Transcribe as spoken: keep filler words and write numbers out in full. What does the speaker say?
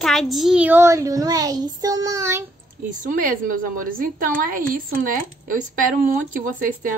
Ficar de olho, não é isso, mãe? Isso mesmo, meus amores. Então é isso, né? Eu espero muito que vocês tenham